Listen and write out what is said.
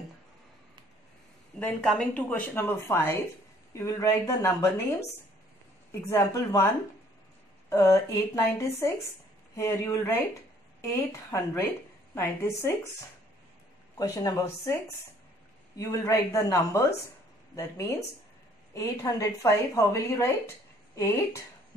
Then coming to question number 5, you will write the number names. Example 1, 896. Here you will write 896. Question number 6, you will write the numbers. That means 805. How will you write? 8.